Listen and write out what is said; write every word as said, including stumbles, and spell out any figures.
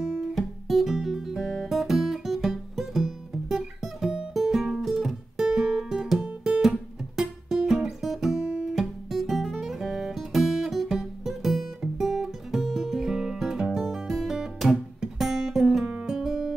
(no speech)